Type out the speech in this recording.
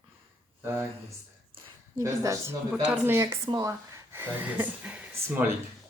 Tak jest. Nie widać, bo czarny jak smoła. Tak jest. Smolik.